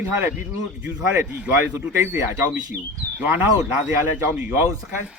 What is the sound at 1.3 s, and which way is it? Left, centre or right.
Speech, right.